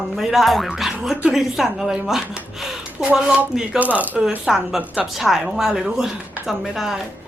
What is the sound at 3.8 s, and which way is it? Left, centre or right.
Speech, right.